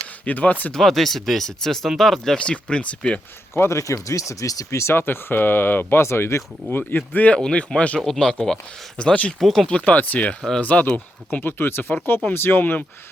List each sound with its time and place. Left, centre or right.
0.3 s speech: left
0.7 s speech: centre
3.5 s speech: left
7.3 s speech: centre
9.4 s speech: centre
9.6 s speech: left